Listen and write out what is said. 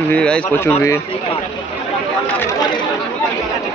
ভিড় গাইস, প্রচুর ভিড়।